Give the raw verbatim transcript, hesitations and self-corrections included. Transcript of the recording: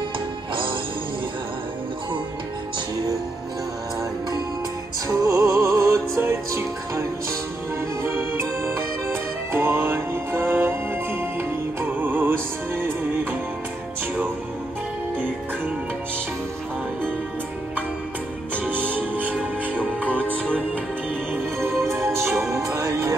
爱难分，情难离，错在一开始。怪家己无细腻，将你藏心海，一时雄雄无准备，将爱。